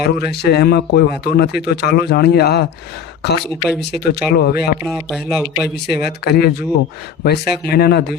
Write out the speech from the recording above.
સારું રહેશે, એમાં કોઈ વાંધો નથી. તો ચાલો જાણીએ આ ખાસ ઉપાય વિશે. તો ચાલો હવે આપણા પહેલા ઉપાય વિશે વાત કરીએ. જુઓ, વૈશાખ મહિનાના દિવસો.